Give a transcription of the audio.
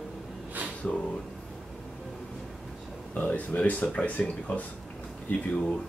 So it's very surprising because if you